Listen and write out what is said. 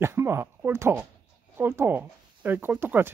야마, 꼴토, 꼴토, 꼴토까지.